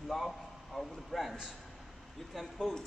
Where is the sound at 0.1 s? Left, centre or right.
Centre.